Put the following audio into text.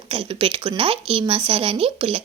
కలిపి పెట్టుకున్న ఈ మసాలాని పుల్ల.